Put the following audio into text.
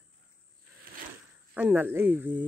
A nalh ei ve.